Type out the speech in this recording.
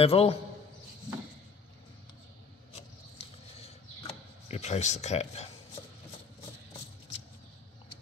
Level. Replace the cap.